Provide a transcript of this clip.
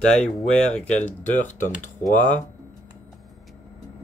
Daiwergelder, tome 3.